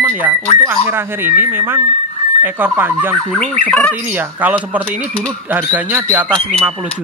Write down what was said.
Ya, untuk akhir-akhir ini memang ekor panjang dulu seperti ini ya. Kalau seperti ini dulu harganya di atas 50 juta.